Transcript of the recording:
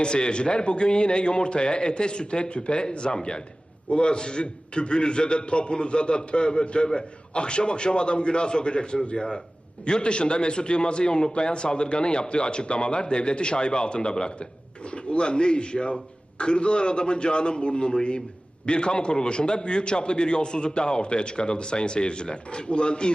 Seyirciler, bugün yine yumurtaya, ete, süte, tüpe zam geldi. Ulan sizin tüpünüze de topunuza da tövbe tövbe. Akşam akşam adam günah sokacaksınız ya. Yurt dışında Mesut Yılmaz'ı yumruklayan saldırganın yaptığı açıklamalar devleti şaibe altında bıraktı. Ulan ne iş ya? Kırdılar adamın canın burnunu, iyi mi? Bir kamu kuruluşunda büyük çaplı bir yolsuzluk daha ortaya çıkarıldı sayın seyirciler. Ulan.